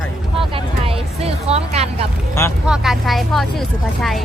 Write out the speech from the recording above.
พ่อกันชัยชื่อคล้องกันกับ ฮะ พ่อการชัยพ่อชื่อสุภชัย